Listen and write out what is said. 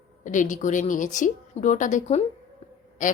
Ready করে নিয়েছি। ডোটা দেখুন।